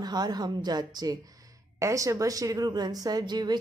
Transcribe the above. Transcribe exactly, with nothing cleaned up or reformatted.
ہر ہم جاچے۔ ایہہ شبد سری گرو گرنتھ صاحب جی وچ۔